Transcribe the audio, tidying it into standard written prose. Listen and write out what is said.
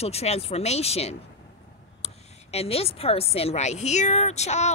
Transformation. And this person right here, child,